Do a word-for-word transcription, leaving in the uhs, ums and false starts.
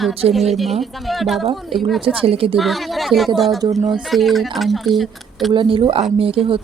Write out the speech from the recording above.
হচ্ছে মেয়ের মা বাবা, এগুলো হচ্ছে ছেলেকে দেবে। ছেলেকে দেওয়ার জন্য চেন, আংটি এগুলো নিল। আর মেয়েকে হচ্ছে।